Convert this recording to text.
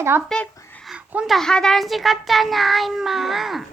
나 빼고 혼자 화장실 갔잖아, 임마.